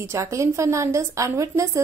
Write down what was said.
Jacqueline Fernandez and witnesses.